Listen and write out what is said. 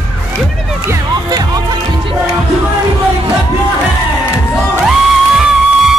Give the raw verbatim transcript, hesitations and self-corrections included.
You want a video? I'll fit. I'll take pictures. Come on, everybody, clap your hands. All right.